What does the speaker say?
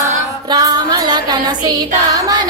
Rama Lakhana Sita.